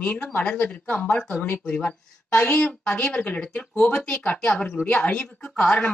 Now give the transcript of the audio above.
மீண்டும் மலர்வதற்கு அம்பாள் கருணை புரிவாள். பகைவர்களிடத்தில் கோபத்தை காட்டி அவர்களுடைய அழிவுக்கு காரணம்.